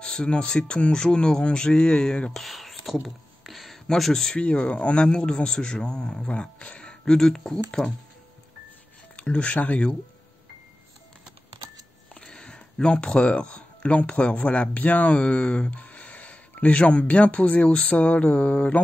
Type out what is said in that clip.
Dans ces tons jaune orangé, et c'est trop beau. Moi, je suis en amour devant ce jeu. Hein, voilà. Le 2 de coupe, le chariot, l'empereur, voilà, bien, les jambes bien posées au sol.